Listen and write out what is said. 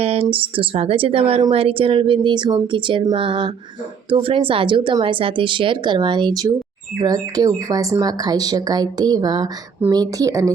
Friends, તો સ્વાગત છે તમારું મારી ચેનલ બિંદીઝ હોમ કિચનમાં. તો ફ્રેન્ડ્સ, આજે હું તમારી સાથે શેર કરવાની છું વ્રત કે ઉપવાસમાં ખાઈ શકાય તેવા મેથી અને